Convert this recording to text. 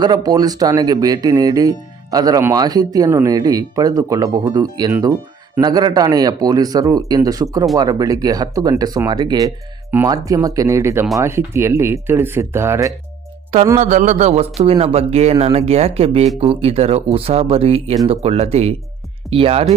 ನಗರ police ಠಾಣೆಗೆ ಭೇಟಿ ನೀಡಿ ಅದರ ಮಾಹಿತಿಯನ್ನು ನೀಡಿ ಪಡೆದುಕೊಳ್ಳಬಹುದು ಎಂದು ನಗರ ಠಾಣೆಯ ಪೊಲೀಸರು ಇಂದು ಶುಕ್ರವಾರ ಬೆಳಿಗ್ಗೆ 10 ಗಂಟೆ ಸುಮಾರಿಗೆ ಮಾಧ್ಯಮಕ್ಕೆ ನೀಡಿದ ಮಾಹಿತಿಯಲ್ಲಿ ತಿಳಿಸಿದ್ದಾರೆ. ತನ್ನದಲ್ಲದ ವಸ್ತುವಿನ ಬಗ್ಗೆ ನನಗ್ಯಾಕೆ ಬೇಕು ಇದರ ಉಸಾಬರಿ ಎಂದುಕೊಳ್ಳದೆ ಯಾರೇ.